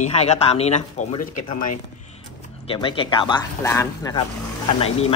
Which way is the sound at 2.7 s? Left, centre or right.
Centre.